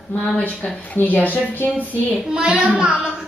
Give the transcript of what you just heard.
Мамочка, ні, я ще в кінці. Моя мама.